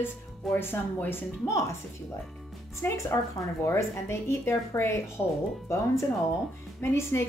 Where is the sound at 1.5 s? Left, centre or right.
Left.